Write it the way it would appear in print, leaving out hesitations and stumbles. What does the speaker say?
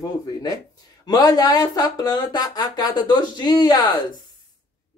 Né? Molhar essa planta a cada 2 dias.